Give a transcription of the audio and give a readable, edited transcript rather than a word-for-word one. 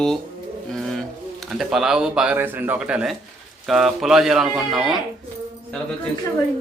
అంటే పలావు బగారా రైస్ రెండు ఒకటేలే. ఇంకా పులావ్ చేయాలనుకుంటున్నాము. తర్వాత వచ్చేసి.